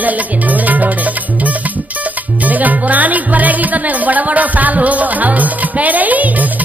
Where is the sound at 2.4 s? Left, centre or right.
Right.